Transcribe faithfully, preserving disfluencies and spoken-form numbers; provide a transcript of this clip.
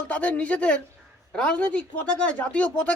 তাদের নিজেদের রাজনৈতিক পতাকায়, জাতীয় পতাকা।